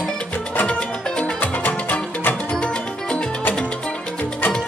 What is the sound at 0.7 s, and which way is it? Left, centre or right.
Music, left.